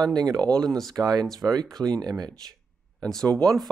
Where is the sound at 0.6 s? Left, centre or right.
Centre.